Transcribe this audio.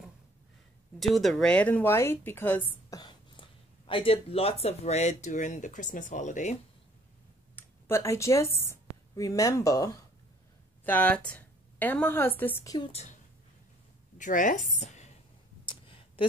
do the red and white because I did lots of red during the Christmas holiday. But I just remember that Emma has this cute dress.